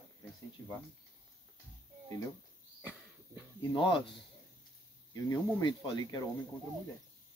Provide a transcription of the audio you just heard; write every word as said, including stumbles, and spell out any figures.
Para incentivar. Entendeu? E nós, eu em nenhum momento falei que era homem contra mulher.